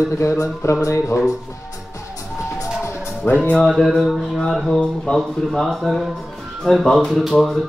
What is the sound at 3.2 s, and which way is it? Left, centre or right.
Music, left.